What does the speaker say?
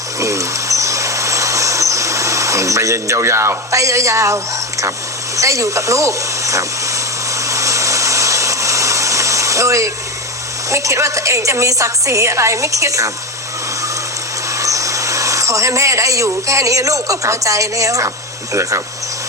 อืม ไปยาว ไปยาว ๆครับ ๆ ได้อยู่กับลูก ครับ โดยไม่คิดว่าตัวเองจะมีศักดิ์ศรีอะไรไม่คิด ครับ ขอให้แม่ได้อยู่แค่นี้ลูกก็พอใจแล้ว ครับนะครับ